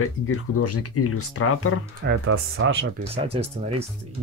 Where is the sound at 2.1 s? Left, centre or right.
Right.